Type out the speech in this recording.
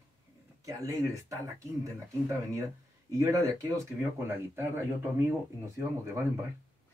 Qué alegre está la Quinta en la Quinta Avenida. Y yo era de aquellos que me iba con la guitarra y otro amigo y nos íbamos de bar en bar.